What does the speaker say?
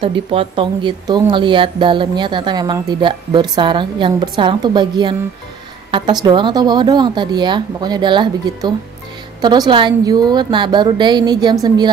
Atau dipotong gitu, ngelihat dalamnya ternyata memang tidak bersarang. Yang bersarang tuh bagian atas doang atau bawah doang tadi ya, pokoknya udahlah begitu. Terus lanjut, nah baru deh ini jam 9.